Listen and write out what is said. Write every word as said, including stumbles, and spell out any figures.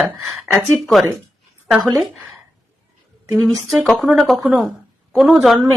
Achieve করে, তাহলে তিনি নিশ্চয়ই কখনো না কখনো কোনো জন্মে।